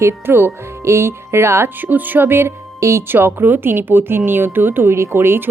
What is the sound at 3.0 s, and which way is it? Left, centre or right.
A woman's voice, right.